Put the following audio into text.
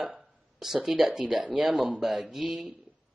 Setidak-tidaknya membagi.